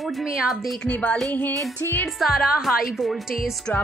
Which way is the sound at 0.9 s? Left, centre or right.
Left.